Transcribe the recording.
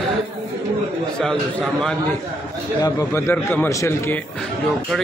ساز و سامان دی، دا په بدر کمرشل کې جوړ کړی.